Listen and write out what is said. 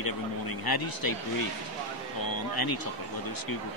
Every morning, how do you stay briefed on any topic, whether it's Google?